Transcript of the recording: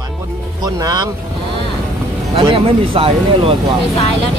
พ่นน้ำ อันนี้ไม่มีทรายเนี่ยอร่อยกว่า มีทรายแล้ว